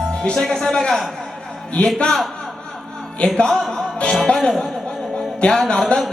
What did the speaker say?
विषय कसा आहे बघा, एका एका शापानं त्या नारदा.